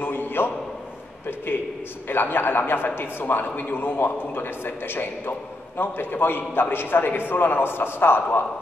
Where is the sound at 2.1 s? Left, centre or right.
Left.